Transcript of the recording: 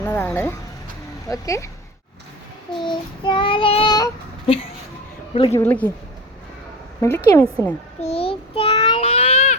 എന്നതാണ്. ഓക്കെ, വിളിക്ക് വിളിക്ക് വിളിക്ക് മിസ്സിനെ.